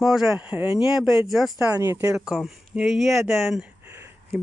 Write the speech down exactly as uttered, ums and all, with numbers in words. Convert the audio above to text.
Może nie być, zostanie tylko jeden.